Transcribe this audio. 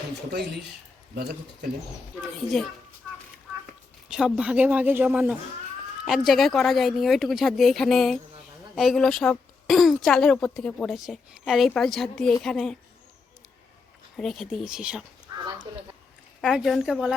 ছোট ইলিশ বাজার করতে গেলে। এই যে সব ভাগে ভাগে জমানো, এক জায়গায় করা যায়নি। ওইটুকু ঝাড় দিয়ে এখানে, এইগুলো সব চালের উপর থেকে পড়েছে, আর এই পাশ ঝাড় দিয়ে এখানে রেখে দিয়েছি সব। একজনকে বলা।